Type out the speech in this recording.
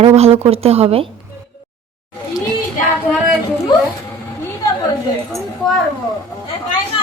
আরও ভালো করতে হবে।